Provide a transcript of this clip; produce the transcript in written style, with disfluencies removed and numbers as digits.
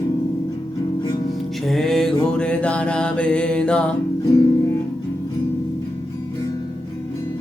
সে ঘুরে দাঁড়াবে না।